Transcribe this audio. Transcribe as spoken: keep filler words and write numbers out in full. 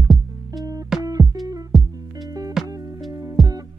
(no speech)